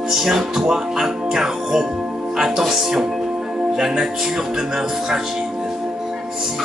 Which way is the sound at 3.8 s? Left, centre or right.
Centre.